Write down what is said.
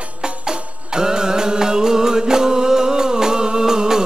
الوجود.